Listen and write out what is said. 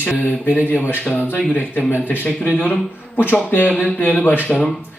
Belediye başkanımıza yürekten ben teşekkür ediyorum. Bu çok değerli, değerli başkanım.